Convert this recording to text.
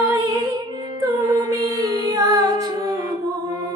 তুমি আছো।